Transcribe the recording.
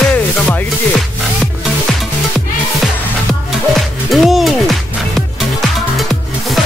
예담아, 알겠지? 오!